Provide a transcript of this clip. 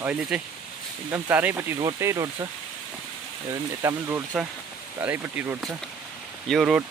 अहिले चाहिँ एकदम चारैपट्टि रोडै रोड छ, यता पनि रोड छ, चारैपट्टि रोड छ। यो रोड।